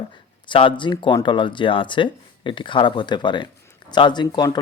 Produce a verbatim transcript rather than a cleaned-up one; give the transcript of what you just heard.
Charging controller যে আছে এটি খারাপ হতে পারে। Charging controller.